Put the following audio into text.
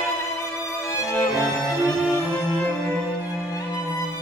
(no speech)